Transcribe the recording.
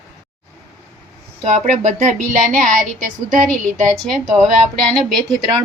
તો આપણે બધા બીલાને આ રીતે સુધારી લીધા છે. તો હવે આપણે આને 2થી 3